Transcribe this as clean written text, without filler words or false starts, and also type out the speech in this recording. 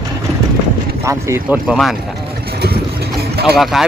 3-4 ต้นประมาณนี้ละ เอาก็ขาย